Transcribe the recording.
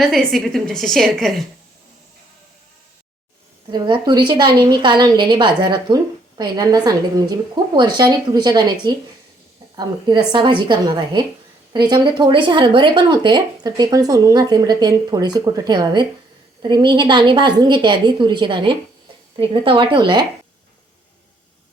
Recipe तुमच्याशी share करेल. तर बघा, तुरीचे दाणे मी काल आणलेले बाजारातून, पहिल्यांदाच आणले, म्हणजे मी खूप वर्षांनी तुरीच्या दाण्याची आमटी रस्सा भाजी करणार आहे. तर याच्यामध्ये थोडेसे हरभरे पण होते, तर ते पण सोलून घातले, म्हणजे ते थोडेसे कुठं ठेवावेत. तर मी हे दाणे भाजून घेते आधी, तुरीचे दाणे. तर इकडे तवा ठेवला आहे.